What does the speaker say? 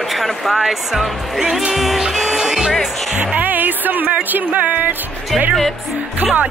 I'm trying to buy some merch. Hey, some merchy merch. Come on,